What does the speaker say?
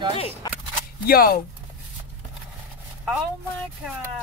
Yo. Oh my God.